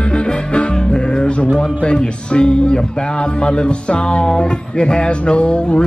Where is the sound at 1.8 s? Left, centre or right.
Left.